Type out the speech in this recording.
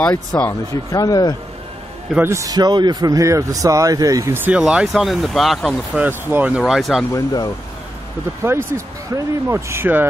Lights on. If you kind of, if I just show you from here at the side here, you can see a light on in the back on the first floor in the right hand window. But the place is pretty much